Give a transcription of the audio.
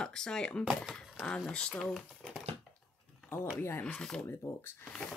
Item, and there's still a lot of wee items in the bottom of the box.